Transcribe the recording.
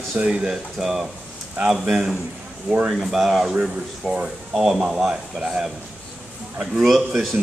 Say that I've been worrying about our rivers for all of my life, but I haven't. I grew up fishing.